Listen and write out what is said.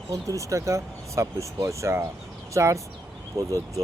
29 টাকা 26 পয়সা, চার্জ প্রযোজ্য।